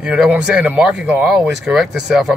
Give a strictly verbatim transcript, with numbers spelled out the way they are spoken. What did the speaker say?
You know, that's what I'm saying. The market gonna always correct itself.